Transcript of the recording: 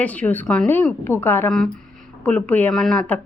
చూసుకోండి. ఉప్పు, కారం, పులుపు ఏమన్నా తక్కువ.